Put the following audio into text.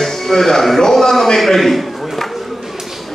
それでは Roll and Make Ready。